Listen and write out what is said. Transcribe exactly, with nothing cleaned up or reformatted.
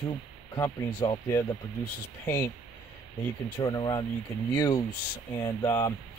Two companies out there that produces paint that you can turn around that you can use. And um,